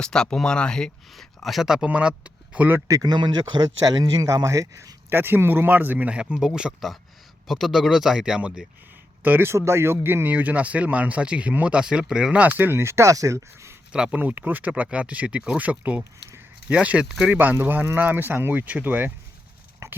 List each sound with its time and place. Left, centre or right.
0.0 s speech: centre
2.8 s speech: right
3.1 s speech: right
5.0 s speech: right; by 6.7 s centre
7.4 s speech: centre
9.2 s speech: right
9.5 s speech: right; by 12.4 s centre
12.4 s speech: right
13.9 s speech: centre
14.2 s speech: right
17.3 s speech: right
19.8 s a sound: right